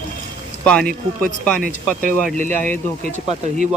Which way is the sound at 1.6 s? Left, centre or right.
Right.